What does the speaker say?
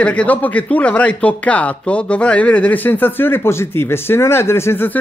Perché dopo che tu l'avrai toccato dovrai avere delle sensazioni positive. Se non hai delle sensazioni